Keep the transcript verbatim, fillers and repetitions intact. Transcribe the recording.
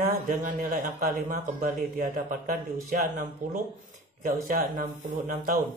Dengan nilai angka lima kembali dia dapatkan di usia enam puluh hingga usia enam puluh enam tahun.